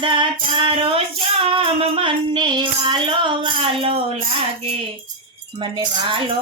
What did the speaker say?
રાધા તારો શ્યામ મને વાલો વાલો લાગે, મને વાલો.